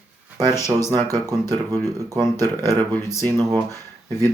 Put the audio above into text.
Перша ознака контрреволюційного.